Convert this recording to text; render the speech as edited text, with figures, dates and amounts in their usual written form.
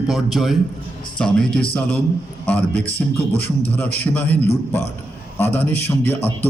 বিপর্যয়, summit S Alam আর বেক্সিমকো বসুন্ধরার সীমাহীন লুটপাট, আদানির সঙ্গে।